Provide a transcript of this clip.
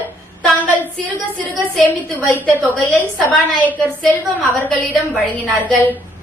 தாங்கள் சிறுக சிறுக சேமித்து வைத்த தொகையை சபாநாயகர் செல்வம் அவர்களிடம் வழங்கினார்கள்.